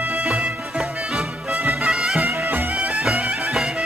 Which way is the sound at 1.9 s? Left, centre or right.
Centre.